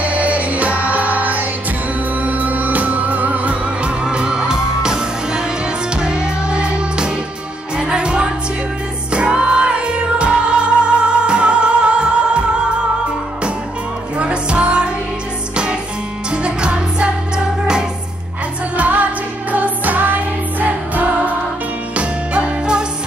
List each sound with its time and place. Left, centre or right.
0.0 s music: right
4.0 s music: centre
14.1 s music: right
18.8 s music: right